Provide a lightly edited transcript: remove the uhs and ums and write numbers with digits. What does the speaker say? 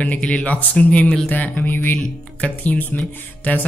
करने के लिए लॉक स्क्रीन में ही मिलता है MIUI का थीम्स में। तो ऐसा।